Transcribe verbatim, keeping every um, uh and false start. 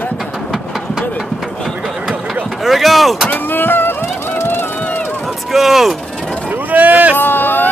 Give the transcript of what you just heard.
Here we go, here we go, here we go. Here we go! Let's go! Do this!